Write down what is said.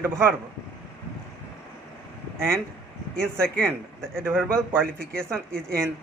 Adverb, and in second the adverbial qualification is in